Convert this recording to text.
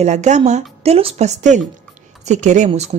La gama de los pastel. Si queremos.